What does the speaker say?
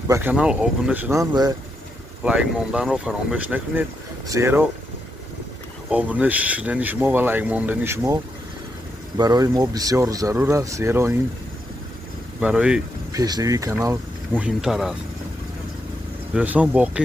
Ба канал обуна шудан ва лайк монданро фаромӯш накунед, зеро обуна шудани шумо ва лайк мондани шумо барои мо бисёр зарур аст, зеро ин барои пешравии канал муҳимтар аст. Дӯстон, боқӣ.